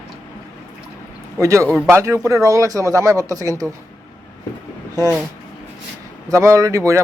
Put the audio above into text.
ওই যে বালতির উপরে রং লাগছে, তোমার জামাই পড়তেছে কিন্তু। হ্যাঁ, জামাই অলরেডি বইরা।